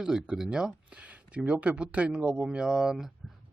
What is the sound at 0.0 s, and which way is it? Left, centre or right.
Speech, centre.